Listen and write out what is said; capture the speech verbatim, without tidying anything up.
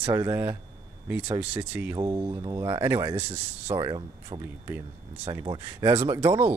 There, Mito City Hall and all that. Anyway, this is, sorry, I'm probably being insanely boring. There's a McDonald's.